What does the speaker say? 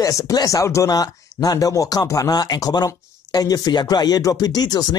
Players ahodoɔ na ndɛm wɔ camp anaa nkɔmɔ no ɛnyɛ firi agorɔ a yɛdrop details.